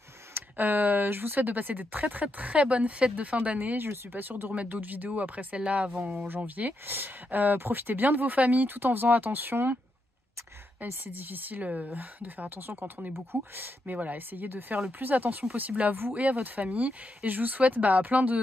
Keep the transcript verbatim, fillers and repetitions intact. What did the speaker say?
Euh, je vous souhaite de passer des très très très bonnes fêtes de fin d'année. Je suis pas sûre de remettre d'autres vidéos après celle-là avant janvier. Euh, profitez bien de vos familles tout en faisant attention. Même si c'est difficile euh, de faire attention quand on est beaucoup. Mais voilà, essayez de faire le plus attention possible à vous et à votre famille. Et je vous souhaite bah, plein de